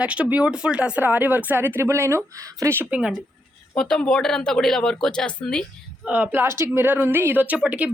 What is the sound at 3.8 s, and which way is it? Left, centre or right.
Speech, centre.